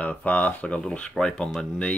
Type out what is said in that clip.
fast. I got a little scrape on my knee.